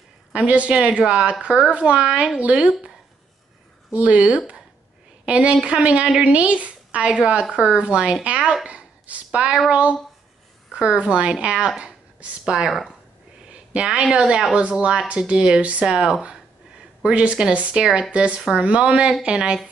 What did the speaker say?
I'm just going to draw a curved line, loop, loop, and then coming underneath, I draw a curved line out, spiral, curved line out, spiral. Now I know that was a lot to do, so we're just going to stare at this for a moment, and I